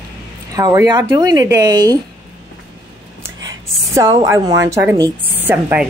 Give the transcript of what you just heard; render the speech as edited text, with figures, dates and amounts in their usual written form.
How are y'all doing today? So I want y'all to meet somebody.